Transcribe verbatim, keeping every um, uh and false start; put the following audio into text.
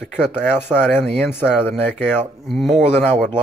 To cut the outside and the inside of the neck out more than I would like.